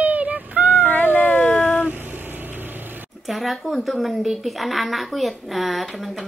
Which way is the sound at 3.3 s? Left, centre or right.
Centre.